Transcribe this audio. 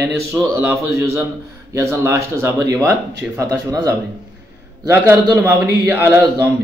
یعنی سُہ لفظ یُس زن یتھ زن لاسٹ زبر یِوان چھِ، فتح چھِ ونان زبرِ۔ ذکرت المبنی علی الضم۔